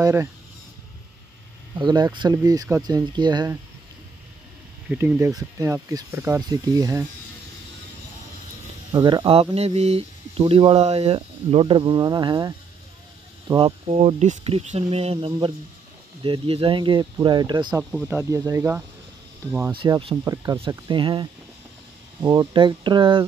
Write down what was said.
Tyre, अगला axle भी इसका चेंज किया है। फिटिंग देख सकते हैं आप किस प्रकार से की है। अगर आपने भी तूड़ी वाला लोडर बनवाना है तो आपको डिस्क्रिप्शन में नंबर दे दिए जाएंगे, पूरा एड्रेस आपको बता दिया जाएगा, तो वहाँ से आप संपर्क कर सकते हैं। और ट्रैक्टर।